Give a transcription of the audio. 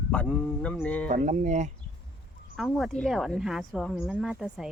ฝันนำแน่ ฝันนำแน่ เอางวดที่แล้วอัน52นี่มันมาแต่ไส